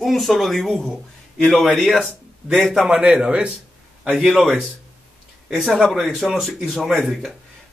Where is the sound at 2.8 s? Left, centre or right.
Centre.